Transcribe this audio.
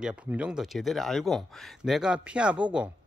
품종도 제대로 알고 내가 피워보고.